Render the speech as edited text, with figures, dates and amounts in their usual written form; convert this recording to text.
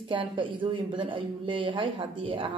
Kan faa-iidooyin badan ayuu leeyahay haddii ay.